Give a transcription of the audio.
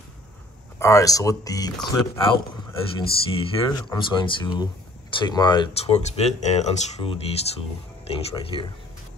All right, so with the clip out, as you can see here, I'm just going to take my Torx bit and unscrew these two things right here.